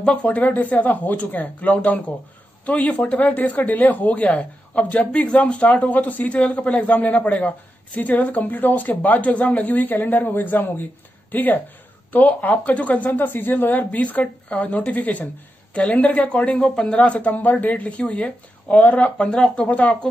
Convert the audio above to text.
लगभग 45 डेज से ज्यादा हो चुके हैं लॉकडाउन को, तो ये 45 डेज का डिले हो गया है। अब जब भी एग्जाम स्टार्ट होगा तो CHSL का पहले एग्जाम लेना पड़ेगा, CHSL complete होगा उसके बाद जो एग्जाम लगी हुई कैलेंडर में वो एग्जाम होगी, ठीक है। तो आपका जो कंसर्न था CGL 2020 का नोटिफिकेशन कैलेंडर के अकॉर्डिंग वो 15 सितंबर डेट लिखी हुई है और 15 अक्टूबर तक आपको।